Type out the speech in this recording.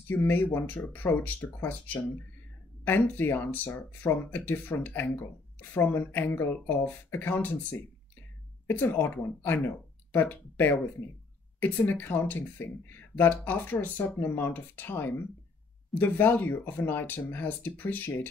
You may want to approach the question and the answer from a different angle, from an angle of accountancy. It's an odd one, I know, but bear with me. It's an accounting thing that after a certain amount of time, the value of an item has depreciated.